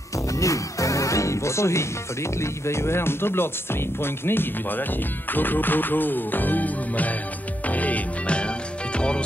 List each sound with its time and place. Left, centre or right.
0.4 s music: left
2.4 s speech: left
7.6 s music: left